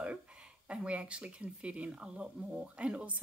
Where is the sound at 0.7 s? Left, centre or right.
Centre.